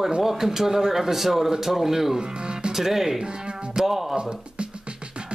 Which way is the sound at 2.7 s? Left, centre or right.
Centre.